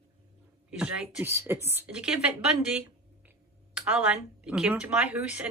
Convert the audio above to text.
He's right. He says. And you ken Vint Bundy, Alan, he came to my hoose.